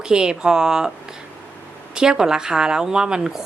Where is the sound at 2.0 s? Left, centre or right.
Centre.